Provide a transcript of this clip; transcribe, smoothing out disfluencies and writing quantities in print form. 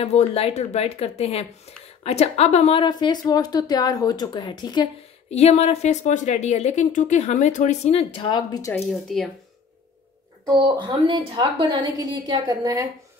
वो लाइट और ब्राइट करते हैं। अच्छा, अब हमारा फेस वॉश तो तैयार हो चुका है, ठीक है, ये हमारा face wash ready है। लेकिन चूंकि हमें थोड़ी सी ना झाग भी चाहिए होती है, तो हमने झाग बनाने के लिए क्या करना है,